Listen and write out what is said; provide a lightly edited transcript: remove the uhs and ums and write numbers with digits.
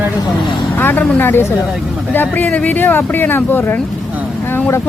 Order முன்னாடியே சொல்லுவேன். இது அப்படியே இந்த வீடியோ அப்படியே நான் போடுறேன். உங்களோட.